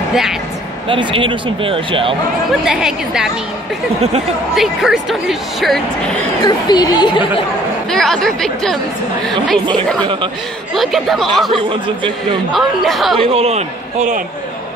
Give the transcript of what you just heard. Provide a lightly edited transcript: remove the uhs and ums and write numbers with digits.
That. That is Anderson Varejao. What the heck does that mean? They cursed on his shirt. Graffiti. There are other victims. I see them. Gosh. Look at them all. Everyone's a victim. Oh no. Wait, hold on. Hold on.